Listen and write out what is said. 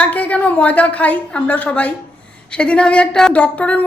খেয়ে কেন ময়দা খাই আমরা সবাই। সেদিন আমি একটা ডক্টরের।